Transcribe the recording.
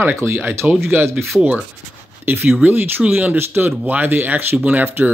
Ironically, I told you guys before, if you really truly understood why they actually went after